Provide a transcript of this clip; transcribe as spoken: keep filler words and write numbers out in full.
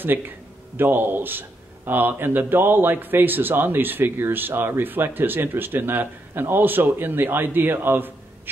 Ethnic dolls. Uh, and the doll-like faces on these figures uh, reflect his interest in that, and also in the idea of